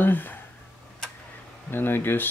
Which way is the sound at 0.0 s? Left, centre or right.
Left.